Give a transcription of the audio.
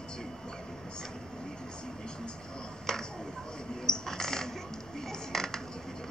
Riding the side of the Legion C Nations car. Fast forward 5 years, and CM Punk beat Cena for the WWE.